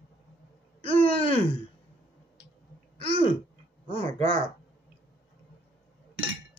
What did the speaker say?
Mmm. Mmm. Oh my God.